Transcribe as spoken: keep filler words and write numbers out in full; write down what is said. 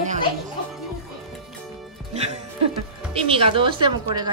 ね、あれ。リミがどうしてもこれが。